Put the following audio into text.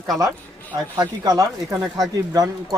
Colour আর খাকি colour, এখানে খাকি brand.